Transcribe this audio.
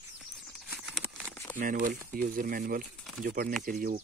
Manual, user manual जो पढ़ने के लिए वो।